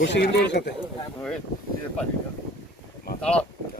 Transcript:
বসি কিন্তু ওর সাথে। দাঁড়াও।